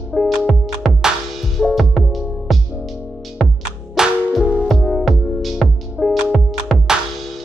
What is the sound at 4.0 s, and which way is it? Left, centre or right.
Music, centre.